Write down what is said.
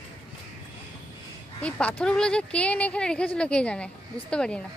এই পাথরগুলো যে কে এনে এখানে রেখেছিল কে জানে, বুঝতে পারি না।